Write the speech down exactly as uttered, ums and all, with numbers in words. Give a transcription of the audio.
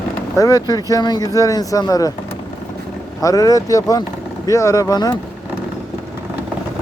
Evet, Türkiye'min güzel insanları. Hararet yapan bir arabanın.